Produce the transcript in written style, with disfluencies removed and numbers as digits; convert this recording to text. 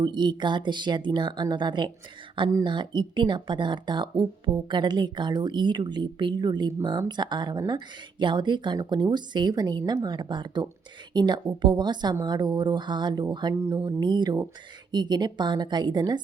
ಏಕಾದಶಿಯ ದಿನ ಅನ್ನೋದಾದರೆ ಅನ್ನ, ಹಿಟ್ಟಿನ ಪದಾರ್ಥ, ಉಪ್ಪು, ಕಡಲೆಕಾಳು, ಈರುಳ್ಳಿ, ಬೆಳ್ಳುಳ್ಳಿ, ಮಾಂಸ ಆಹಾರವನ್ನು ಯಾವುದೇ ಕಾರಣಕ್ಕೂ ನೀವು ಸೇವನೆಯನ್ನು ಮಾಡಬಾರ್ದು. ಇನ್ನು ಉಪವಾಸ ಮಾಡುವವರು ಹಾಲು, ಹಣ್ಣು, ನೀರು, ಹೀಗೆಯೇ ಪಾನಕ ಇದನ್ನು.